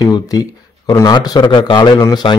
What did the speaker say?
ஊற்றி ஒரு நாட்டு சுரக்காய் காலையில் ஒன்று.